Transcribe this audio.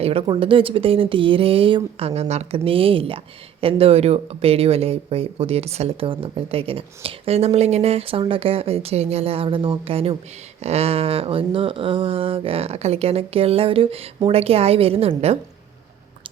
ഇവിടെ കൊണ്ടുവന്ന് വെച്ചപ്പോഴത്തേക്കിനും തീരെയും അങ്ങ് നടക്കുന്നേയില്ല. എന്തോ ഒരു പേടി പോലെ ആയിപ്പോയി പുതിയൊരു സ്ഥലത്ത് വന്നപ്പോഴത്തേക്കിന്. അത് നമ്മളിങ്ങനെ സൗണ്ടൊക്കെ വെച്ച് കഴിഞ്ഞാൽ അവിടെ നോക്കാനും ഒന്ന് കളിക്കാനൊക്കെയുള്ള ഒരു മൂടൊക്കെ ആയി വരുന്നുണ്ട്.